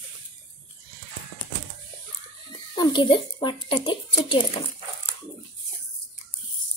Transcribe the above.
നമുക്കിത് വട്ടത്തിൽ ചുറ്റിയെടുക്കണം.